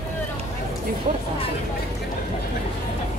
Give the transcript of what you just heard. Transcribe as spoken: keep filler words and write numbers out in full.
No importa.